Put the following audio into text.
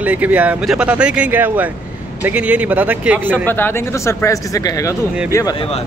लेके भी आया। मुझे पता था ये कहीं गया हुआ है, लेकिन ये नहीं पता था केक लेने। अब सब बता देंगे तो सरप्राइज किसे कहेगा तू, ये बता।